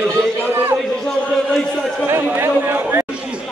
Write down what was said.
Zeker uit dezezelfde leeftijdscategorie.